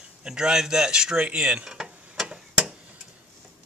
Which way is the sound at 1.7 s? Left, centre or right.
Centre.